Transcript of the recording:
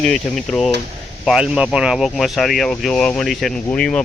ગઈ છે મિત્રો. પાલમાં પણ આવકમાં સારી આવક જોવા મળી છે અને ગુણીમાં.